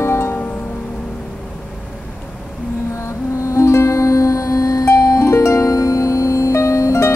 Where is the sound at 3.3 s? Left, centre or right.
Left.